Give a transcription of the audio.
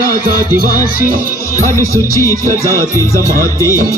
आदिवासी, अनुसूचित जाती जमाती.